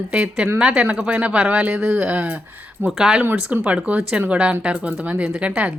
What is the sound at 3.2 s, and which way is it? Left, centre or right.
Speech, right.